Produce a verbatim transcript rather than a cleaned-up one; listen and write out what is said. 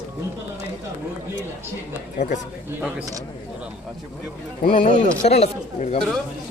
Okay sir. Okay sir. ఉండు, ఉండు, ఉండు. సరే అన్న, మీరు గమ-